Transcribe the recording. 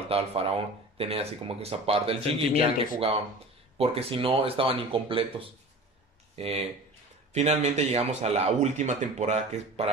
Faltaba el faraón, tenía así como que esa parte, el yin y yang que Sentimientos. jugaban, porque si no estaban incompletos. Finalmente llegamos a la última temporada, que es para